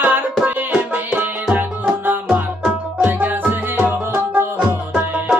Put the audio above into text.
প্রেমের আগুন আমার লাগাছে অন্তরে।